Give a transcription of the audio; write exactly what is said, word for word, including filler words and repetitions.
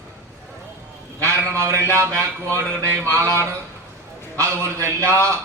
കാരണം അവരെല്ലാ ബാക്ക്വേർഡുകളുടെയും ആളാണ്. അതുപോലെ എല്ലാ.